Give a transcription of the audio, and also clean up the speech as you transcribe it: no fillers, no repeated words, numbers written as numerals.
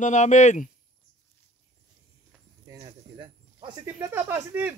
Na namin. Kaya natin sila. Positive na to, positive!